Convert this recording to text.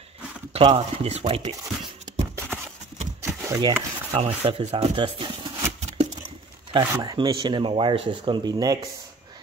Cloth and just wipe it. But yeah, all my stuff is all dusty. That's my mission, and my wires is gonna be next.